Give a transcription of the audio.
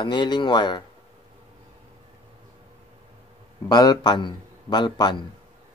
Annealing wire. Balpan, balpan.